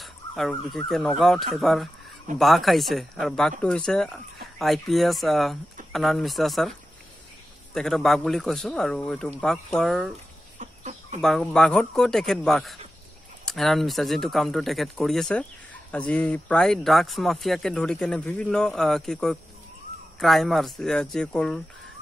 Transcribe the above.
আৰু বিশেষকৈ নগাঁৱত এবাৰ বাঘ আহিছে আৰু বাঘটো হৈছে IPS Anand Mishra sir. তেখেতক বাঘ বুলি কৈছোঁ আৰু এইটো বাঘ কোৱাৰ বাঘতকৈ তেখেত বাঘ আনন্দ মিশ্ৰা, যিটো কামটো তেখেত কৰি আছে আজি প্ৰায় ড্ৰাগছ মাফিয়াকে ধৰি কেনে বিভিন্ন কি কয় ক্ৰাইমাৰ্ছ যিসকল।